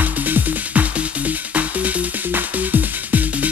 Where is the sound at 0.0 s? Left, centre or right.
Right.